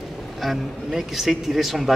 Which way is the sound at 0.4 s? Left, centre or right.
Centre.